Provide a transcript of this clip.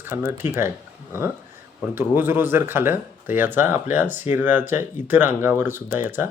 खाणं ठीक आहे, परंतु रोज रोज जर खाल्लं तर याचा आपल्या शरीराच्या इतर अंगावर सुद्धा याचा.